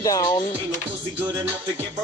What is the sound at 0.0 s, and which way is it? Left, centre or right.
Speech, left.